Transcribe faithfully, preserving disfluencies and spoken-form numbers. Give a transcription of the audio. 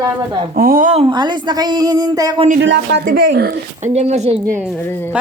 Salamat ah. Oo, alis na kayo, hinihintay ako ni Dulapa, Tibeng. Andiyan ba siya niya?